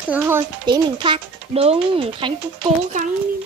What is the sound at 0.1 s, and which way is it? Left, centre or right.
Speech, centre.